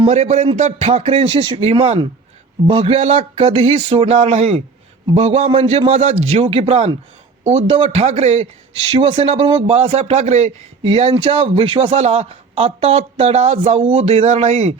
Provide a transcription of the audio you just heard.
मरेपर्यंत ठाकरेंशी विमान, भगव्याला कधीही सोडणार नाही. भगवा म्हणजे माझा जीव की प्राण. उद्धव ठाकरे. शिवसेना प्रमुख बाळासाहेब ठाकरे यांच्या विश्वासाला आता तडा जाऊ देणार नाही.